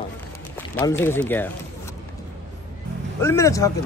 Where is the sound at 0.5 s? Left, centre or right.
Centre.